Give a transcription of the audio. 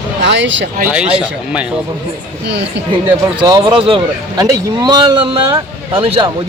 ఆయుష. ఆయుష అమ్మాయి. ఏం చెప్పాలి, సూపర్ సూపర్. అంటే ఇమ్మాలన్నా తనుష.